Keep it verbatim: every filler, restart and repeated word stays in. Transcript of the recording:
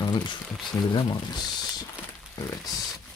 Şu hepsini birden mi alacağız? Evet.